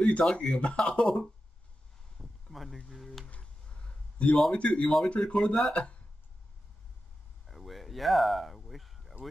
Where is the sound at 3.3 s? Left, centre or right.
Left.